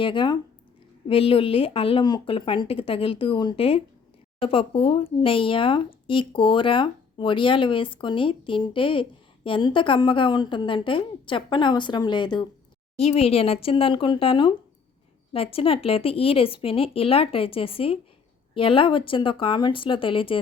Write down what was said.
వెల్లుల్లి, అల్లం ముక్కలు పంటికి తగులుతూ ఉంటే పప్పు, నెయ్యి, ఈ కూర వడియాలు వేసుకొని తింటే ఎంత కమ్మగా ఉంటుందంటే చెప్పనవసరం లేదు. ఈ వీడియో నచ్చింది అనుకుంటాను. నచ్చినట్లయితే ఈ రెసిపీని ఇలా ట్రై చేసి ఎలా వచ్చిందో కామెంట్స్లో తెలియజేసి.